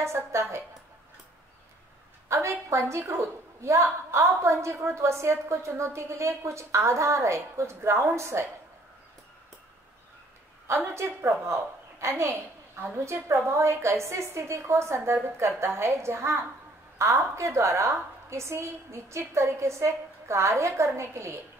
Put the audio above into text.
सकता है। अब एक पंजीकृत या अपंजीकृत वसीयत को चुनौती के लिए कुछ आधार है, कुछ ग्राउंड्स है। अनुचित प्रभाव, यानी अनुचित प्रभाव एक ऐसी स्थिति को संदर्भित करता है जहां आपके द्वारा किसी निश्चित तरीके से कार्य करने के लिए।